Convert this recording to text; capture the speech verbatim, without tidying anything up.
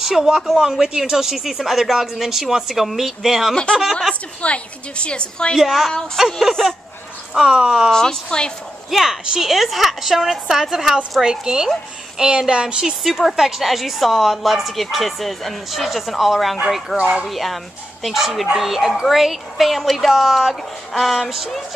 She'll walk along with you until she sees some other dogs, and then she wants to go meet them. And she wants to play. You can do. She doesn't play Yeah. now. She's, Aww. She's playful. Yeah, she is ha showing its signs of housebreaking, and um, she's super affectionate, as you saw, loves to give kisses, and she's just an all-around great girl. We um, think she would be a great family dog. Um, she's